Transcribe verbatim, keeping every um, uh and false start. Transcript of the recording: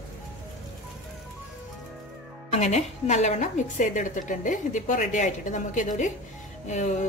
അങ്ങനെ നല്ലവണ്ണം മിക്സ് ചെയ്തെടുത്തിട്ടുണ്ട്. ഇതിപ്പോൾ റെഡി ആയിട്ടുണ്ട്. നമുക്കിതൊരു